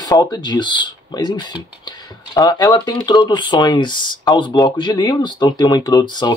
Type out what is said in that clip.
Falta disso, mas enfim. Ela tem introduções aos blocos de livros, então tem uma introdução.